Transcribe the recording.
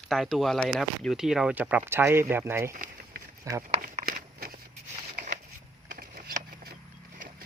ตายตัวอะไรนะครับ อยู่ที่เราจะปรับใช้แบบไหน นะครับ